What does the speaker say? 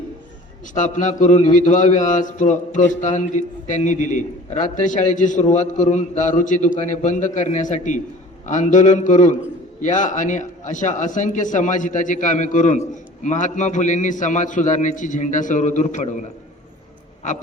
स्थापना करून विधवा विवाहास प्रोत्साहन त्यांनी दिले. रात्रशाळेची सुरुवात करून दारूची दुकाने बंद करण्यासाठी आंदोलन करून या आणि अशा असंख्य समाजहिताचे कामे करून महात्मा फुलेंनी समाज सुधारण्याची झेंडा सर्वदूर फडकवला.